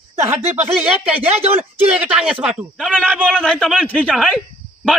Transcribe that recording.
तो हड्डी पसली एक कह दे, जौन चिड़ै के टांगे से बाटू। जब ले ना बोलत है तब ले ठीक है।